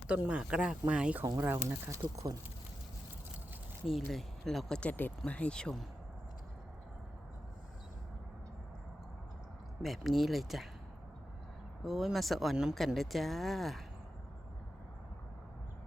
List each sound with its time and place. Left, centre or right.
0.1 s speech: centre
1.5 s speech: right
3.8 s speech: centre
9.8 s speech: centre
11.8 s speech: centre